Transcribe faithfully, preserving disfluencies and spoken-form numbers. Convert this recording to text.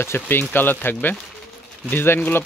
হচ্ছে pink colour থাকবে। ডিজাইনগুলো।